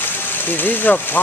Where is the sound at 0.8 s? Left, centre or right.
Left.